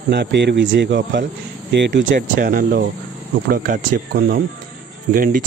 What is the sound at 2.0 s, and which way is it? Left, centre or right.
Speech, right.